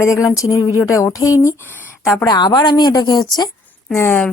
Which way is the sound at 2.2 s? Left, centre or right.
Left.